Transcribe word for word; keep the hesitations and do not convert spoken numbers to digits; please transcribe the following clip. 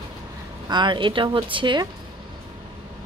আর এটা হচ্ছে।